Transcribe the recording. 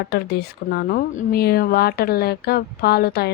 Water తీసుకున్నాను. మీ water లేక పాలు.